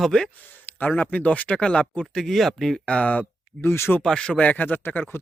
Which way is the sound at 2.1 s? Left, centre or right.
Centre.